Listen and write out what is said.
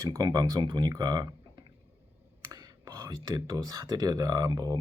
증권 방송 보니까 뭐 이때 또 사들여다 뭐.